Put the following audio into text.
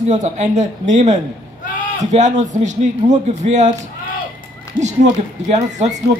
Wir uns am Ende nehmen. Sie werden uns nämlich nicht nur gewährt, die werden uns sonst nur